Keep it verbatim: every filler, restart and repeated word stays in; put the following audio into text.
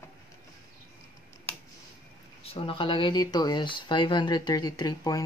So, nakalagay dito is five hundred thirty-three point